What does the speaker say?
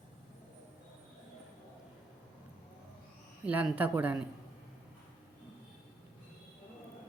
ఇలా అంతా కూడా.